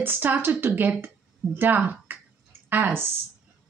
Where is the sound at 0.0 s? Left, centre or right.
Right.